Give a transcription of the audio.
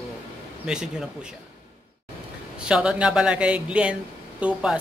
Message nyo lang po siya. Shoutout nga pala kay Glenn Tupas.